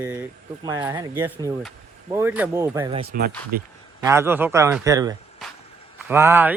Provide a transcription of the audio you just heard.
ટૂંકમાં હે ને ગેસની હોય બહુ, એટલે બહુ ભાઈ વાંસ મારતી હતી. ને આ જો છોકરાઓને ફેરવે, વાહ.